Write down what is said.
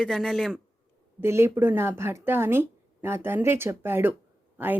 అనలేం. దిలీపుడు నా భర్త అని నా తండ్రి చెప్పాడు.